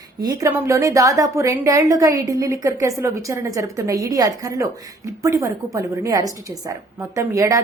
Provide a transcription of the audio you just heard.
ఈ క్రమంలోనే దాదాపు 2 ఏళ్లుగా ఈ ఢిల్లీ లిక్కర్ కేసులో విచారణ జరుపుతున్న ఈడీ అధికారులు ఇప్పటి వరకు పలువురిని అరెస్టు చేశారు. మొత్తం ఏడాది.